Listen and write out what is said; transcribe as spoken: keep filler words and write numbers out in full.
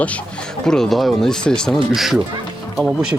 Burada da hayvanlar ister istemez üşüyor. Ama bu şekilde.